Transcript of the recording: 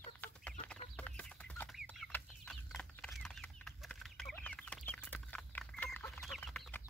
(no speech)